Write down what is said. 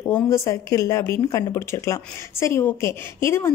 உங்கள் சர்க்கிளில் அப்படின்னு கண்டுபிடிச்சிருக்கலாம். சரி, ஓகே. இது வந்து.